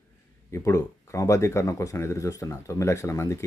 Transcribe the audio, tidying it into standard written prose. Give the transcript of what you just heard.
ఇప్పుడు క్రమబద్ధీకరణ కోసం ఎదురుచూస్తున్న 9 లక్షల మందికి.